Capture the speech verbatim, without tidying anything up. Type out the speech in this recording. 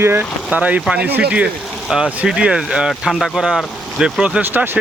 তারা এই পানি ছিটিয়ে ছিটিয়ে ঠান্ডা করার যে প্রচেষ্টা।